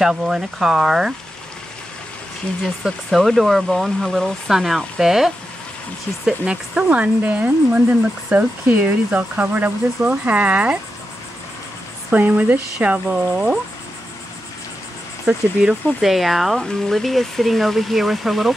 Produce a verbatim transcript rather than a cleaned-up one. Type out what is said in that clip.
Shovel in a car. She just looks so adorable in her little sun outfit. And she's sitting next to London. London looks so cute. He's all covered up with his little hat. He's playing with a shovel. Such a beautiful day out. And Olivia is sitting over here with her little